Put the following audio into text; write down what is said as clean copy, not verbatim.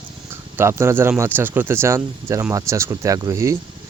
তো আপনারা যারা মাছ চাষ করতে চান, যারা মাছ চাষ করতে আগ্রহী,